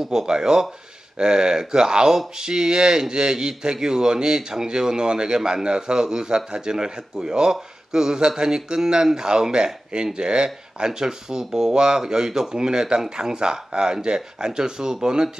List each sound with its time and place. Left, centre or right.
0.0 s speech: centre